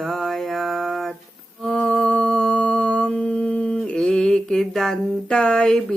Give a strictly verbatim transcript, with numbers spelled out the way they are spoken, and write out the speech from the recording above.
একদন্তায়।